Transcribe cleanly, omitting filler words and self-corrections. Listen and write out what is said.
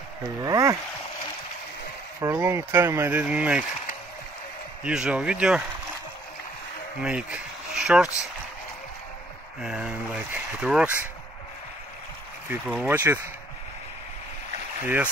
For a long time I didn't make usual video, make shorts, and like it works, people watch it. Yes.